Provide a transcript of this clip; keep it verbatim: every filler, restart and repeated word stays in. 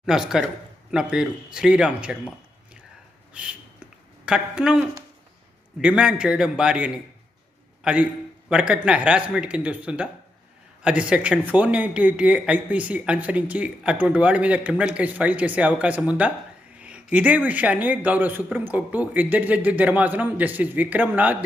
నమస్కారం, నా పేరు శ్రీరామ్ శర్మ. కట్నం డిమాండ్ చేయడం భార్యని, అది వరకట్న హెరాస్మెంట్ కింద వస్తుందా? అది section four ninety eight A I P C అనుసరించి అటువంటి వాళ్ళ మీద criminal case file చేసే అవకాశం ఉందా? ఇదే విషయాన్ని గౌరవ సుప్రీంకోర్టు ఇద్దరి జడ్జి ధర్మాసనం జస్టిస్ విక్రమ్ నాథ్.